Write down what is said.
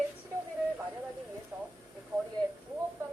치료비를 마련하기 위해서 거리에 붕어빵.